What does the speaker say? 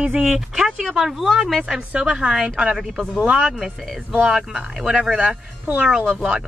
Catching up on Vlogmas. I'm so behind on other people's Vlogmases. Vlogmas, whatever the plural of Vlogmas.